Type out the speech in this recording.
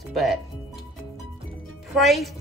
But pray